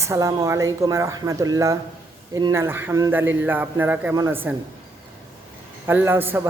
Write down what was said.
আসসালামু আলাইকুম রহমতুল্লাহ। ইন্নাল হামদালিল্লাহ। আপনারা কেমন আছেন? আল্লাহ।